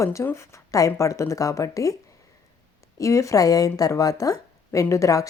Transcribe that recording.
కొంచెం టైం పడుతుంది కాబట్టి. ఇవి ఫ్రై అయిన తర్వాత ఎండు ద్రాక్ష.